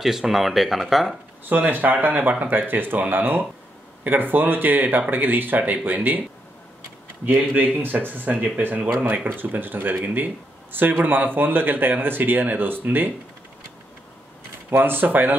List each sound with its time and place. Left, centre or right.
0.0 s speech: centre
1.5 s speech: right
7.5 s speech: right
14.7 s speech: right